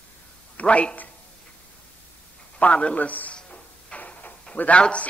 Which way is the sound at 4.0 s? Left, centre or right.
Left.